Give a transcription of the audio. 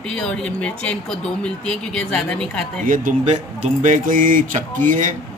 और ये मिर्चें इनको दो मिलती हैं क्योंकि ज़्यादा नहीं खाते हैं। ये दुम्बे की चक्की है।